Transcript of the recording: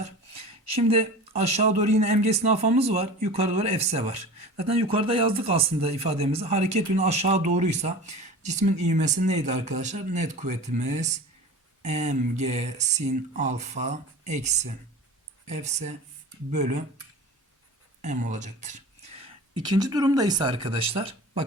Şimdi aşağı doğru yine mg sin alfamız var. Yukarı doğru Fs var. Zaten yukarıda yazdık aslında ifademizi. Hareket yönü aşağı doğruysa cismin ivmesi neydi arkadaşlar? Net kuvvetimiz mg sin alfa eksi Fs bölü m olacaktır. İkinci durumda ise arkadaşlar bak.